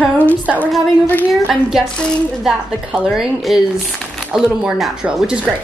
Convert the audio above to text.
Tones that we're having over here. I'm guessing that the coloring is a little more natural, which is great.